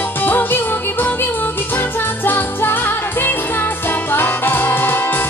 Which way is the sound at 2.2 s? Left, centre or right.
Left.